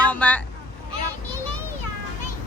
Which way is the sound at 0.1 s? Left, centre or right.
Centre.